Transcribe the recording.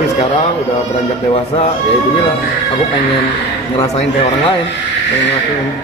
Sekarang udah beranjak dewasa, ya itu dia, aku pengen ngerasain kayak orang lain, pengen ngelakuin.